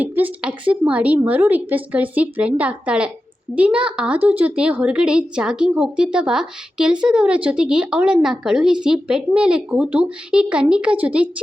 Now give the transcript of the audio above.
Request accept ಮಾಡಿ ಮರು request ಕಳಿಸಿ ಫ್ರೆಂಡ್ ಆಗ್ತಾಳೆ. ದಿನ ಆದು ಜೊತೆ ಹೊರಗಡೆ ಜಾಗಿಂಗ್ ಹೋಗ್ತಿದ್ದವ ಕೆಲಸದವರ ಜೊತೆಗೆ ಅವಳನ್ನು ಕಳುಹಿಸಿ ಬೆಡ್ ಮೇಲೆ ಕೂತು ಈ ಕನ್ನಿಕಾ ಜೊತೆ.